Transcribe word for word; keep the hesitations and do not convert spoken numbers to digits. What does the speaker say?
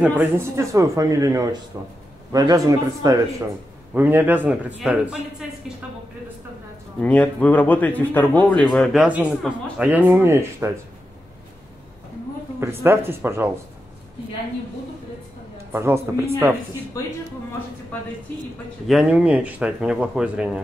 Произнесите свою фамилию, имя, отчество. Вы обязаны представиться. Вы мне обязаны представиться. Я не полицейский, чтобы предоставлять вам. Нет, вы работаете в торговле, вы обязаны... А я не умею читать. Ну, представьтесь, пожалуйста. Я не буду представляться. Пожалуйста, У меня представьтесь. Висит бейджик, вы можете подойти и почитать. Я не умею читать, у меня плохое зрение.